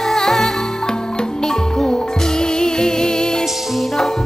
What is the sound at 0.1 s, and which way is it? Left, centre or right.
Music, centre.